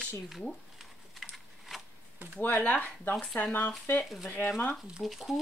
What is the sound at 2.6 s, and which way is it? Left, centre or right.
Speech, left.